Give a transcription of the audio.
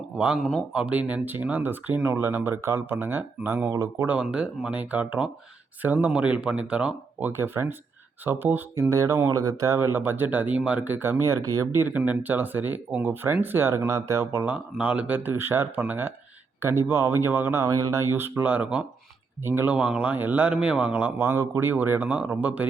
வாங்கணும் அப்படின்னு நினச்சிங்கன்னா இந்த ஸ்க்ரீனில் உள்ள நம்பருக்கு கால் பண்ணுங்கள். நாங்கள் உங்களுக்கு கூட வந்து மனையை காட்டுறோம், சிறந்த முறையில் பண்ணித்தரோம். Okay friends, suppose இந்த இடம் உங்களுக்கு தேவையில்லை, பட்ஜெட் அதிகமாக இருக்குது, கம்மியாக இருக்குது, எப்படி இருக்குன்னு நினச்சாலும் சரி, உங்கள் ஃப்ரெண்ட்ஸ் யாருக்குன்னா தேவைப்படலாம். 4 பேர்த்துக்கு ஷேர் பண்ணுங்கள். கண்டிப்பாக அவங்க வாங்கினா அவங்கள்னா யூஸ்ஃபுல்லாக இருக்கும். நீங்களும் வாங்கலாம், எல்லாருமே வாங்கலாம். வாங்கக்கூடிய ஒரு இடம் தான். ரொம்ப பெரிய.